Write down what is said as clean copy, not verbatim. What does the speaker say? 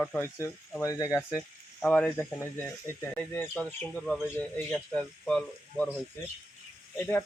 হয়েছে। আবার এই যে গাছে, আবার এই দেখেন, এই যে এটা, এই যে কত সুন্দরভাবে যে এই গাছটার ফল বড় হয়েছে। এটা।